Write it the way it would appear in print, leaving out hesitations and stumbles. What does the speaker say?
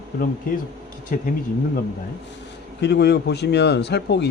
그럼 계속 기체 데미지 입는 겁니다. 그리고 여기 보시면 살폭이.